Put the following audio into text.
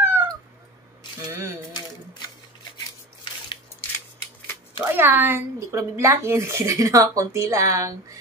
So, ayan. Hindi ko na bibilangin. Kita na, konti lang.